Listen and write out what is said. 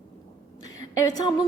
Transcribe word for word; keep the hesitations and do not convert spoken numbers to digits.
Evet, tablomuz.